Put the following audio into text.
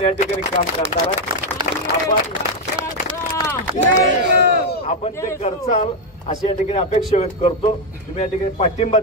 या ठिकाणी काम करणार आहे. आपण ते करचाल अशी या ठिकाणी अपेक्षा व्यक्त करतो. तुम्ही या ठिकाणी पाठिंबा.